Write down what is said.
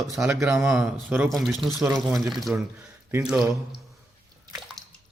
సాలగ్రామ స్వరూపం విష్ణు స్వరూపం అని చెప్పి చూడండి. దీంట్లో.